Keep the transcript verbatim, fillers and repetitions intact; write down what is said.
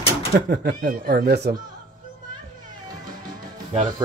Or miss them. Got it.